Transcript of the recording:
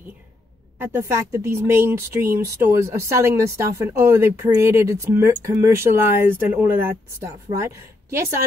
At the fact that these mainstream stores are selling this stuff and, oh, they've created, it's commercialized and all of that stuff, right? Yes, I